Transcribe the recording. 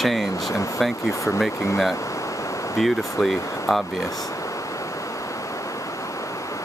Change, and thank you for making that beautifully obvious.